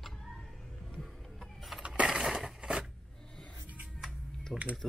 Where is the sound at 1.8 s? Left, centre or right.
Right.